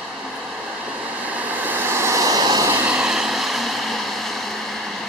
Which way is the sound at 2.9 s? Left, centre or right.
Centre.